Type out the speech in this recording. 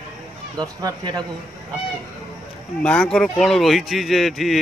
ଦର୍ଶନାର୍ଥୀ ଏଠାକୁ ଆସୁଛନ୍ତି। ମାଆଙ୍କର କ'ଣ ରହିଛି ଯେ ଏଠି?